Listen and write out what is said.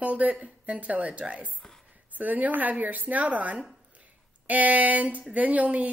Hold it until it dries. So then you'll have your snout on, and then you'll need